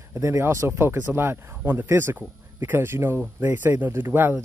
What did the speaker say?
And then they also focus a lot on the physical because, you know, they say the duality.